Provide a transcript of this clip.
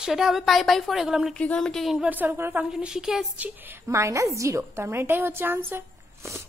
সেটা হবে pi by four. এগুলো আমরা trigonometric inverse circular ফাংশনে শিখে এসেছি, মাইনাস জিরো। তার মানে এটাই হচ্ছে আনসার।